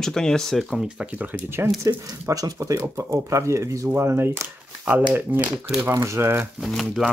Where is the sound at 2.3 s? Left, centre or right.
Right.